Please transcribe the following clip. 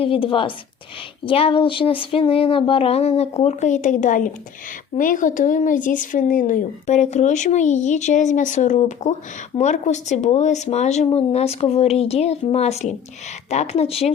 Від вас. Яловичина, свинина, баранина, курка і так далі. Ми готуємо зі свининою. Перекручуємо її через м'ясорубку, моркву з цибулею смажимо на сковороді в маслі. Так начинка.